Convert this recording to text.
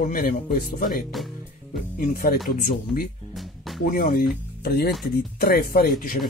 Formeremo questo faretto in un faretto zombie, unione praticamente di tre faretti, ce ne